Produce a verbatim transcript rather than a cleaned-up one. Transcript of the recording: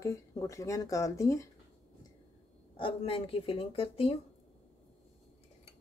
के गुठलियाँ निकाल दी हैं। अब मैं इनकी फिलिंग करती हूँ।